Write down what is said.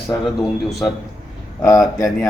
असणारं 2 दिवसात त्यांनी.